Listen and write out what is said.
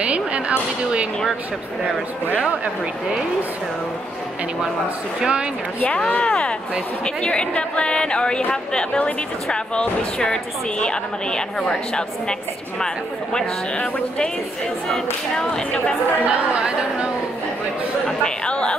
And I'll be doing workshops there as well every day, so anyone wants to join, there's still places. If you're in Dublin or you have the ability to travel, be sure to see Annemarie and her workshops next month. Which days is it, you know, in November? No, I don't know which. Okay, I'll